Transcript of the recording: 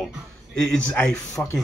I fucking